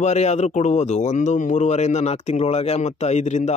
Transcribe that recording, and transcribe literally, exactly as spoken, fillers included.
ಬಾರಿ ಆದರೂ ಕೊಡ್ಬೋದು, ಒಂದು ಮೂರುವರೆಯಿಂದ ನಾಲ್ಕು ತಿಂಗಳೊಳಗೆ ಮತ್ತು ಐದರಿಂದ.